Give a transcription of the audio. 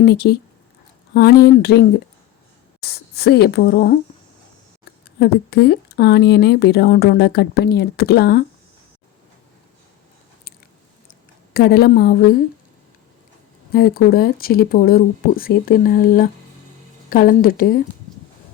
இன்றைக்கி onion ring செய்ய போகிறோம். அதுக்கு ஆனியனை இப்படி ரவுண்ட் ரவுண்டாக கட் பண்ணி எடுத்துக்கலாம். கடலை மாவு, அது கூட சில்லி பவுடர், உப்பு சேர்த்து நல்லா கலந்துட்டு.